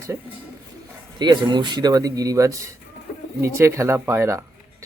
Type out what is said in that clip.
ঠিক আছে, মুর্শিদাবাদি গিরিবাজ নিচে খেলা পায়রা।